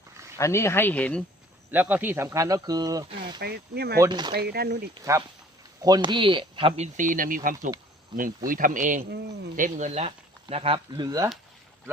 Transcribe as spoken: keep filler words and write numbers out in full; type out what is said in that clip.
อันนี้ให้เห็นแล้วก็ที่สำคัญก็คือ อ่าไปเนี่ยมา คน ไปด้านนู้นอีก ครับ คนที่ทำอินทรีย์เนี่ยมีความสุขหนึ่งปุ๋ยทำเอง อืม save เงินแล้วนะครับ เหลือ